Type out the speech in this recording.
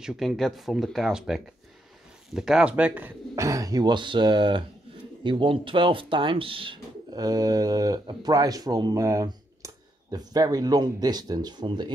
You can get from the Kaasbek. The Kaasbek, he won 12 times a prize from the very long distance, from the